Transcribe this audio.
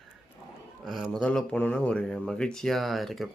முதல்ல போனோன்னா ஒரு மகிழ்ச்சியாக இருக்க.